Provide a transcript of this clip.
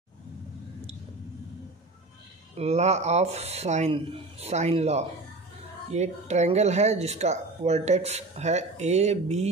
Law of sine, sine law. ये triangle है जिसका वर्टेक्स है A B।